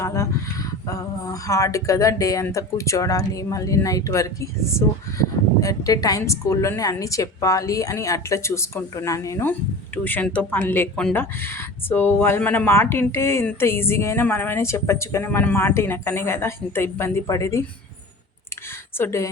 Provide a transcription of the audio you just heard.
చాలా హార్డ్ కదా, డే అంతా కూర్చోవాలి మళ్ళీ నైట్ వరకు. So at a time స్కూల్లోనే అన్నీ చెప్పాలి అని అట్లా చూసుకుంటున్నాను నేను, ట్యూషన్తో పని లేకుండా. సో వాళ్ళు మన మాట వింటే ఎంత ఈజీగా అయినా మనమైనా చెప్పచ్చు, కానీ మన మాట వినకనే కదా ఇంత ఇబ్బంది పడేది. So day.